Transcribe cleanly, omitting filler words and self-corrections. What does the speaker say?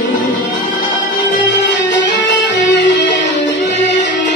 (no speech)